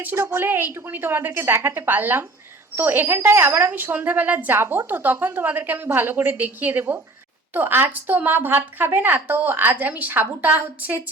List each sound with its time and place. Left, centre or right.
0.2 s a woman's voice: right